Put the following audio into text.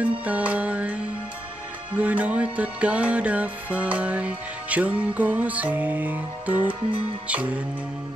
Tài. Người nói tất cả đã phai, chẳng có gì tốt trên.